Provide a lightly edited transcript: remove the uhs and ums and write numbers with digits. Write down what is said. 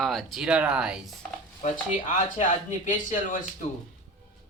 હા, જીરા રાઈસ. પછી આ છે આજની સ્પેશિયલ વસ્તુ.